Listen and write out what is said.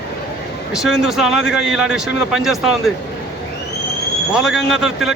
విశ్వ హిందూ పరిషత్ అనాదిగా ఇలాంటి విషయం మీద పనిచేస్తూ ఉంది. బాలగంగాధర్ తిలక్.